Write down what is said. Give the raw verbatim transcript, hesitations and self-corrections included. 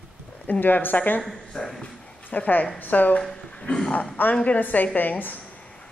And do I have a second? Second. Okay, so uh, I'm going to say things.